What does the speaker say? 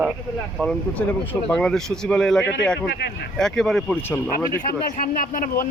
পালন করছেন এবং বাংলাদেশ সচিবালয় এলাকাটি এখন একেবারে পরিচ্ছন্ন আমরা দেখতে পাচ্ছি। সামনে আপনারা।